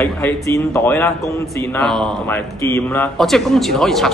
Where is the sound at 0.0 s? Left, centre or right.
Centre.